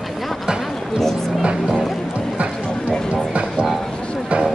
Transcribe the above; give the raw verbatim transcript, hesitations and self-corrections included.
А я, а вона на Польщу.